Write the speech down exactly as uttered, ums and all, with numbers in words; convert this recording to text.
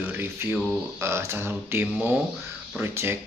Review uh, salah satu demo project.